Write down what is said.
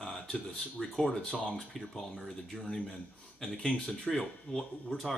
To the recorded songs, Peter, Paul, Mary, the Journeymen, and the Kingston Trio. We're talking.